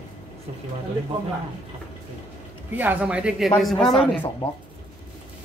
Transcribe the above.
สุคิวาตัวนี้บล็อกไม่ได้ครับ พี่อ่านสมัยเด็กๆ มัน เลยสุภา ห้าไม่หนึ่ง ษาเนี่ย สองบล็อก